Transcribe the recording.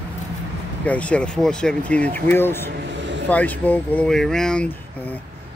Got a set of four 17-inch wheels, 5-spoke all the way around.